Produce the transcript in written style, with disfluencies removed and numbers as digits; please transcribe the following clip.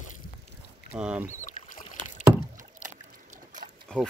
Hopefully.